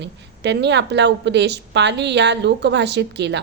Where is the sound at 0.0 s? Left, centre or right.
Right.